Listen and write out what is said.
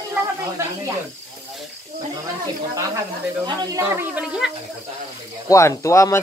Kuan, tuwa man.